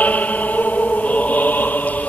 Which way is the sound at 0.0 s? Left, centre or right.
Left.